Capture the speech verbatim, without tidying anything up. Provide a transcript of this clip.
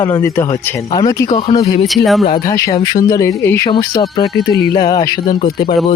আনন্দিত হচ্ছেন। আমরা কি কখনো ভেবেছিলাম রাধা শ্যামসুন্দরের এই সমস্ত অপ্রাকৃত লীলা আস্বাদন করতে পারবো?